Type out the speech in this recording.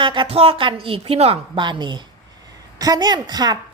กระท่อกันอีกพี่น้องบานนี้ คะแนนขาด